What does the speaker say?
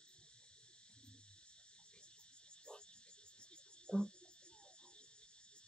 (no speech)